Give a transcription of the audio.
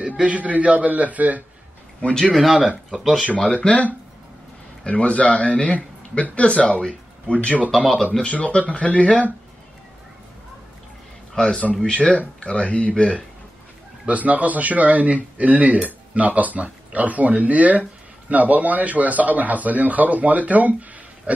بيش تريد يابا اللفة؟ ونجيب هنا الطرشي مالتنا نوزعها عيني بالتساوي، ونجيب الطماطم بنفس الوقت نخليها. هاي السندويشه رهيبة، بس ناقصها شنو عيني؟ الليه ناقصنا. تعرفون الليه هنا بالمانيا شوية صعب نحصل، لأن الخروف مالتهم.